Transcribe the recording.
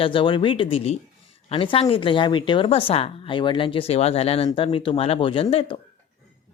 जवळ वीट दिली आणि सांगितलं, ह्या विटेवर बसा, आईवडिलांची सेवा झाल्यानंतर मी तुम्हाला भोजन देतो.